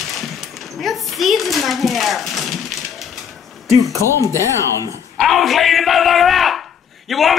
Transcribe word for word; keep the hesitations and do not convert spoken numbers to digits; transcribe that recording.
I got seeds in my hair. Dude, calm down. I'm cleaning the motherfucker out! You want